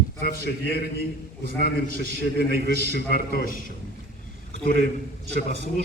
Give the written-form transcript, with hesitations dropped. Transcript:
Zawsze wierni uznanym przez siebie najwyższym wartościom, którym trzeba służyć.